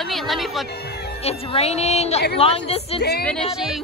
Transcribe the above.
Let me flip. It's raining, long distance finishing.